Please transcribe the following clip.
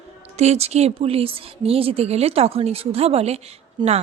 তেজকে police নিয়ে যেতে গেলে তখনই সুধা বলে, না।